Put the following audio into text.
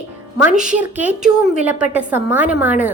മനുഷ്യർക്കേറ്റവും വിലപ്പെട്ട സമ്മാനമാണ്.